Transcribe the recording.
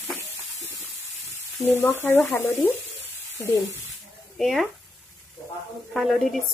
নিমখ আৰু হালধি দিম। এয়া হালধি দিছোঁ।